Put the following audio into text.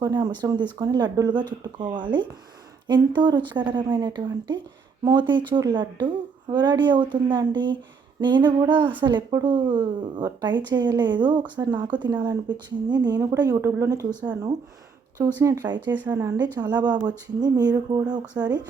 ఆ మిశ్రమం తీసుకొని లడ్డూలుగా చుట్టుకోవాలి. ఎంతో రుచికరమైనటువంటి మోతీచూర్ లడ్డు రెడీ అవుతుందండి. నేను కూడా అసలు ఎప్పుడూ ట్రై చేయలేదు. ఒకసారి నాకు తినాలనిపించింది. నేను కూడా యూట్యూబ్లోనే చూశాను. చూసి నేను ట్రై చేశానండి. చాలా బాగా వచ్చింది. మీరు కూడా ఒకసారి.